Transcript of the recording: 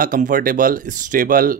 Comfortable, stable.